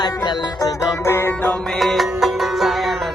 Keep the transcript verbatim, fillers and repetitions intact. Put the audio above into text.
খেলছে দমে দমে। ছায়ার।